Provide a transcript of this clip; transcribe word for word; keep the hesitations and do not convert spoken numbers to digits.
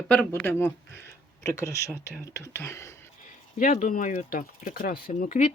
Тепер будемо прикрашати отут. Я думаю, так, прикрасимо квіт.